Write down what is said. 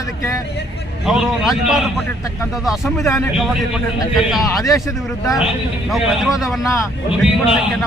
ಅದಕ್ಕೆ ಅವರು ರಾಜ್ಯಪಾಲರು ಕೊಟ್ಟಿರ್ತಕ್ಕಂಥದ್ದು ಅಸಂವಿಧಾನಿಕವಾಗಿ ಕೊಟ್ಟಿರ್ತಕ್ಕಂಥ ಆದೇಶದ ವಿರುದ್ಧ ನಾವು ಪ್ರತಿರೋಧವನ್ನು ವ್ಯಕ್ತಪಡಿಸಲಿಕ್ಕೆ.